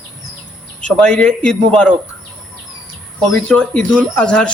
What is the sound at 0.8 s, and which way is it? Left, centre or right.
Speech, centre.